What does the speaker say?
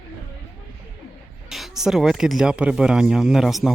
Серветки для прибирання не раз на.